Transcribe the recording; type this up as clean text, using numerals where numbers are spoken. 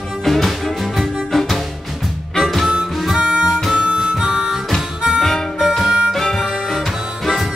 (no speech)